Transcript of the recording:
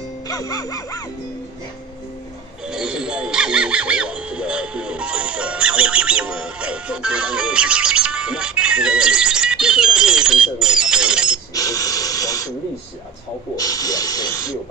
我们现在已经前往这个都门神社，它的主殿呢在我正前方的位置，有没有？就在那里。那说到都门神社呢，它非常了不起，为什么？光是历史啊，超过2600。